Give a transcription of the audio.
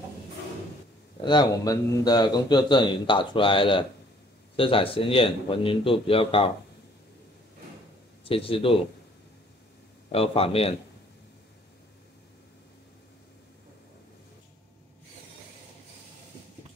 现在我们的工作证已经打出来了，色彩鲜艳，还原度比较高，清晰度，还有反面。